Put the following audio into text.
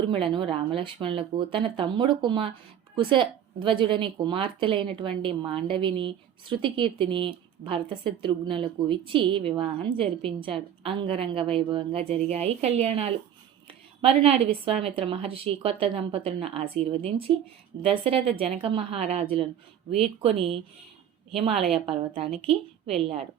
ఊర్మిళను రామలక్ష్మణులకు, తన తమ్ముడు కుశధ్వజుడని కుమార్తెలైనటువంటి మాండవిని, శృతికీర్తిని భరతశత్రుఘ్నులకు ఇచ్చి వివాహం జరిపించాడు. అంగరంగ వైభవంగా జరిగాయి కళ్యాణాలు. మరునాడు విశ్వామిత్ర మహర్షి కొత్త దంపతులను ఆశీర్వదించి దశరథ జనక మహారాజులను వీడ్కొని హిమాలయ పర్వతానికి వెళ్ళాడు.